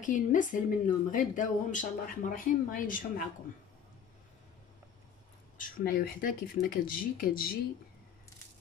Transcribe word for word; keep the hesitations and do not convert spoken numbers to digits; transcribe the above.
كاين ما سهل منهم، غير بداوهم ان شاء الله الرحمن الرحيم غينجحوا معكم. شوف معايا وحده كيف ما كتجي كتجي.